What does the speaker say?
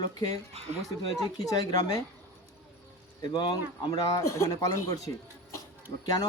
উপলক্ষে উপস্থিত হয়েছি কিচাই গ্রামে এবং আমরা এখানে পালন করছি। কেন?